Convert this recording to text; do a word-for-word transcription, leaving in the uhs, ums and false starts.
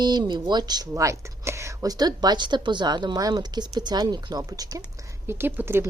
Mi Watch Lite. Ось тут, бачите, позаду маємо такі спеціальні кнопочки, які потрібно.